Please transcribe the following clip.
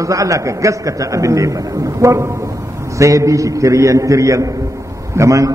Manzo Allah ka gaskata abin da ya faɗa. Sai ya bi shi tiryan tiryan kaman.